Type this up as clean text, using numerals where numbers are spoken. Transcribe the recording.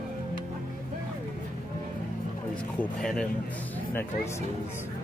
All these cool pennants, necklaces.